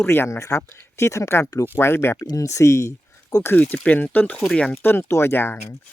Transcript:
เรียนนะครับ ที่ทำการปลูกไว้แบบอินทรีย์ ก็คือจะเป็นต้นทุเรียนต้นตัวอย่าง